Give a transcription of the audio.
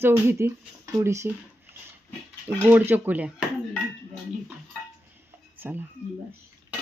चव घेती थोडीशी गोड चकोल्या. चला. बस.